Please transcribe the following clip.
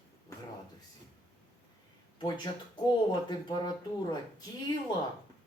Градусів. Початкова температура тіла.